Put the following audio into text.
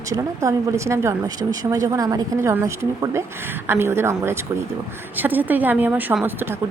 হচ্ছিলো না। তো আমি বলেছিলাম জন্মাষ্টমীর সময় যখন আমার এখানে জন্মাষ্টমী করবে আমি ওদের অঙ্গরাজ করিয়ে দেবো। সাথে সাথে যে আমি আমার সমস্ত ঠাকুর।